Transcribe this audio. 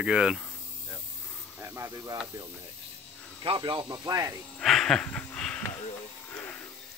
Good. Yep. That might be what I build next. Copy off my flatty. Not really.